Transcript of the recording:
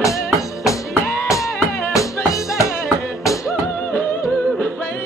Yeah, baby. Ooh, baby.